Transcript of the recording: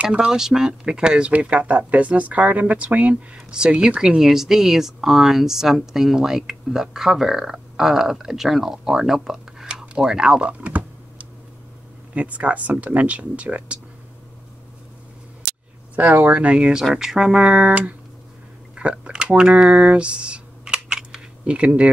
embellishment because we've got that business card in between. So you can use these on something like the cover of a journal or a notebook or an album. It's got some dimension to it. So we're going to use our trimmer, cut the corners. You can do